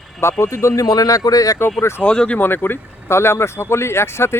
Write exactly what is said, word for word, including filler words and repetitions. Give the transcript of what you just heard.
বা প্রতিদ্বন্দ্বী মনে না করে একে অপরের সহযোগী মনে করি, তাহলে আমরা সকলেই একসাথে।